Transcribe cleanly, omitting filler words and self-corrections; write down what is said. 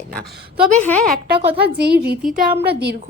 না। তবে হ্যাঁ, একটা কথা, যেই রীতিটা আমরা দীর্ঘ